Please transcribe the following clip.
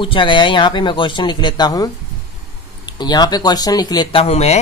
पूछा गया है, यहाँ पे मैं क्वेश्चन लिख लेता हूँ, यहाँ पे क्वेश्चन लिख लेता हूँ मैं।